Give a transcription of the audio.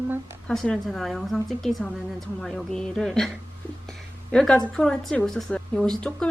사실은 제가 영상 찍기 전에는 정말 여기를 여기까지 풀어 헤치고 있었어요. 이 옷이 조금.